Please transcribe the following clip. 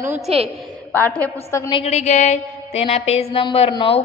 છે. પાઠ્યપુસ્તક નીકળી ગઈ, તેના પેજ નંબર 9.